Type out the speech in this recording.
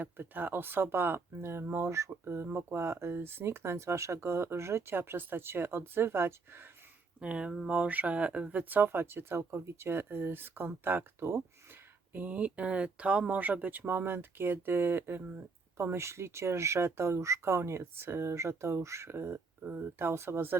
Jakby ta osoba mogła zniknąć z waszego życia, przestać się odzywać, może wycofać się całkowicie z kontaktu. I to może być moment, kiedy pomyślicie, że to już koniec, że to już ta osoba.